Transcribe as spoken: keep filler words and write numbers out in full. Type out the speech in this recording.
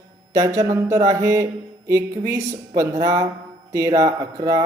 त्याच्यानंतर आहे एकवीस पंधरा, तेरा अकरा.